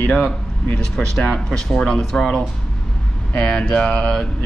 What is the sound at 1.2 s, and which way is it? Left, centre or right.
Speech, centre.